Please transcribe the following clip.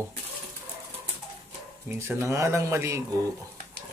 Minsan na nga lang maligo.